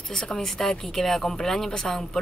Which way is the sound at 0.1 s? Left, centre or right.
Centre.